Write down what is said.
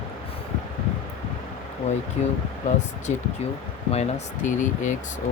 Y cube plus z cube minus 3x।